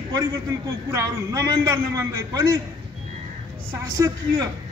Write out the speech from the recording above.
परिवर्तनको कुराहरू नमान्दा नमान्दै पनि शासकीय।